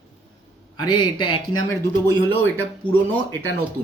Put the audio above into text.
আরে এটা একই নামের দুটো বই হলেও এটা পুরনো, এটা নতুন।